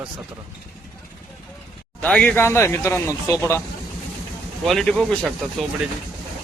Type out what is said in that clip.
17. डागी कांदा आहे मित्रांनो, चोपडा. क्वालिटी बघू शकता चोपड्याची.